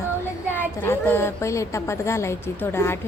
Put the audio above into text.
तर आता पहिले टपात घालायची थोडं. आठ.